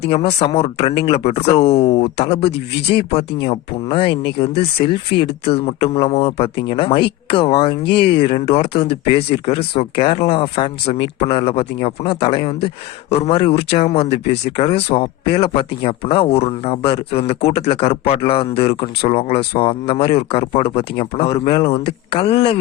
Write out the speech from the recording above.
பார்த்தீங்க அப்படின்னா செம்ம ஒரு ட்ரெண்டிங்கில் போயிட்டு. ஸோ தளபதி விஜய் பார்த்தீங்க அப்படின்னா இன்னைக்கு வந்து செல்ஃபி எடுத்தது மட்டும் இல்லாமல் பார்த்தீங்கன்னா மைக்கை வாங்கி ரெண்டு வாரத்தை வந்து பேசியிருக்காரு. ஸோ கேரளா ஃபேன்ஸை மீட் பண்ணதில் பார்த்தீங்க அப்படின்னா தலைவன் வந்து ஒரு மாதிரி உற்சாகமாக வந்து பேசியிருக்காரு. ஸோ அப்பேல பார்த்தீங்க அப்படின்னா ஒரு நபர், ஸோ இந்த கூட்டத்தில் கருப்பாடுலாம் வந்து இருக்குன்னு சொல்லுவாங்களே, ஸோ அந்த மாதிரி ஒரு கருப்பாடு பார்த்தீங்க அப்படின்னா அவர் மேலே வந்து கல்லை.